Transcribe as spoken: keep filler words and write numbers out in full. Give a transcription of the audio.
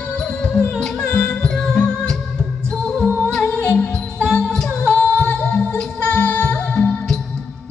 มาดอน ช่วยสั่งสอนศึกษา